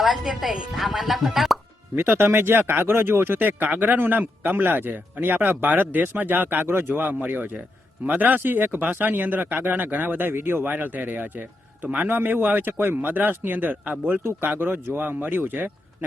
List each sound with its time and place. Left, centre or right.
0.0 s a woman's voice: centre
2.0 s speech: right
7.0 s speech: right